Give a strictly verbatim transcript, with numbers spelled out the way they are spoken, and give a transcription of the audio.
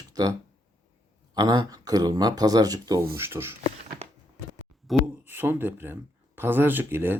Ana kırılma Pazarcık'ta olmuştur. Bu son deprem Pazarcık ile.